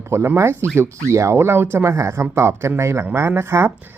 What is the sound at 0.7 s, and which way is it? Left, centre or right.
Speech, right.